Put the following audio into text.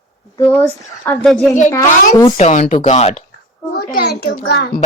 Those of the Gentiles who turn to God. Who turn to God.